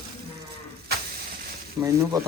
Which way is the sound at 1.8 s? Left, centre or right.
Centre.